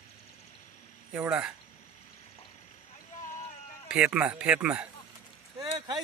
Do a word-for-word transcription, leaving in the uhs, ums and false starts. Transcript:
एउटा फेदमा फेदमा।